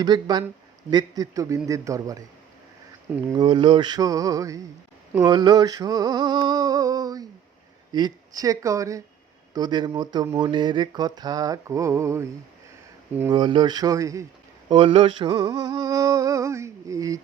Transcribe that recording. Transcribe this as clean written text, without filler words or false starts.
বিবেকবান নেতৃত্ববৃন্দের দরবারে। ওলো সই, ওলো সই, ইচ্ছে করে তোদের মতো মনের কথা কই। ওলো সই, ওলো সই।